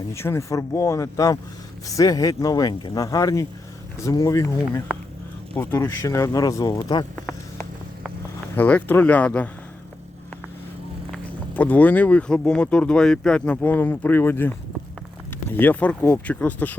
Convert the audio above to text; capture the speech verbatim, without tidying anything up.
Нічого не фарбоване, там все геть новеньке. На гарній зимовій гумі. Повторю ще неодноразово, так? Електроляда. Подвойний вихлоп, бо мотор два і п'ять на повному приводі. Є фаркопчик розташований.